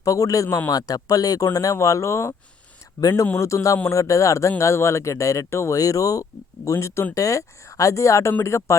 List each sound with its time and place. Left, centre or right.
0.0 s speech: left
3.3 s speech: left
5.7 s speech: left
6.7 s speech: left